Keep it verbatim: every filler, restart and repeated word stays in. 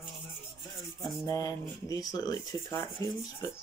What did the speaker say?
And then these look like two cartwheels, but